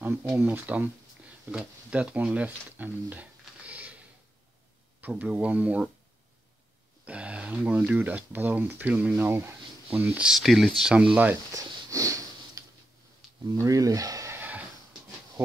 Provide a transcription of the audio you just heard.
I'm almost done. I got that one left and probably one more. I'm gonna do that, but I'm filming now when it's still it's some light. I'm really